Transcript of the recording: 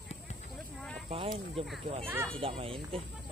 Ngapain jam pakai wasit tidak main teh?